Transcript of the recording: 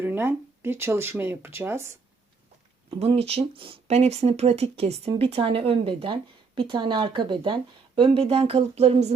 Görünen bir çalışma yapacağız. Bunun için ben hepsini pratik kestim. Bir tane ön beden, bir tane arka beden. Ön beden kalıplarımızın